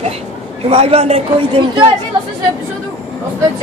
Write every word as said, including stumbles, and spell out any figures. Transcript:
Ima Ivan rekao idem. I to je bilo sve za epizodu. Ostavite.